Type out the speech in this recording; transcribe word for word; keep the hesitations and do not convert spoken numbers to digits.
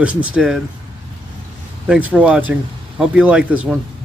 Instead. Thanks for watching. Hope you like this one.